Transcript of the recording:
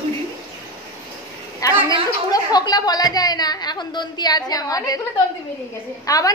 এখন কিন্তু পুরো ফোকলা বলা যায় না, এখন দন্তি আছে আমাদের, অনেকগুলো দন্তি বেরিয়ে গেছে। আবার।